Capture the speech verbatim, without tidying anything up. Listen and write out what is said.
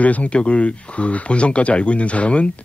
성격을 그 본성까지 알고 있는 사람은.